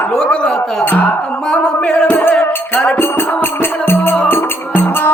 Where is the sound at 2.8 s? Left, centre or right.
Left.